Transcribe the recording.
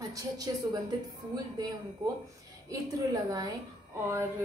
अच्छे अच्छे सुगंधित फूल दें उनको, इत्र लगाएं और।